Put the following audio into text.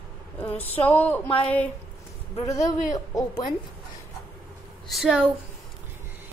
So my brother will open. So.